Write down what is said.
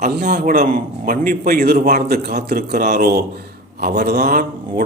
அல்லாஹ்விடம் மன்னிப்பை எதிர்பார்த்து காத்திருக்கிறாரோ அவர்தான்.